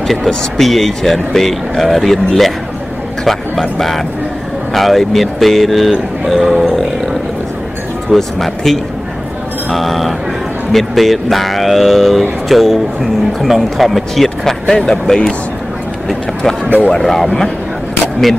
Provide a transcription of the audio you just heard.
ចេះតែស្ពាយច្រើនពេករៀនលះខ្លះបានហើយមានពេលធ្វើសមាធិមានពេលដើរចូលក្នុងធម្មជាតិខ្លះទៅដើម្បីដូចថាផ្លាស់ប្ដូរអារម្មណ៍មាន។